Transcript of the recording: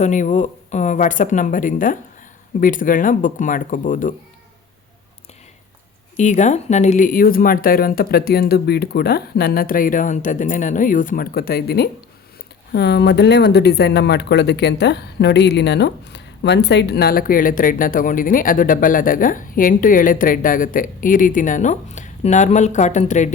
So ನೀವು WhatsApp ನಂಬರಿಂದ ಬೀಡ್ಸ್ಗಳನ್ನ book ಮಾಡ್ಕೋಬೋದು. ಈಗ ನಾನಿಲ್ಲಿ ಯೂಸ್ ಮಾಡ್ತಾ ಇರುವಂಥ ಪ್ರತಿಯೊಂದು ಬೀಡ್ ಕೂಡ ನನ್ನ ಹತ್ರ ಇರೋ ಅಂಥದ್ದನ್ನೇ ನಾನು ಯೂಸ್ ಮಾಡ್ಕೋತಾ ಇದ್ದೀನಿ. ಮೊದಲನೇ ಒಂದು ಡಿಸೈನ್ನ ಮಾಡ್ಕೊಳ್ಳೋದಕ್ಕೆ ಅಂತ ನೋಡಿ, ಇಲ್ಲಿ ನಾನು ಒಂದು ಸೈಡ್ 4 ಎಳೆ ಥ್ರೆಡ್ನ ತೊಗೊಂಡಿದ್ದೀನಿ. ಅದು ಡಬಲ್ ಆದಾಗ 8 ಎಳೆ ಥ್ರೆಡ್ ಆಗುತ್ತೆ. ಈ ರೀತಿ ನಾನು normal cotton thread.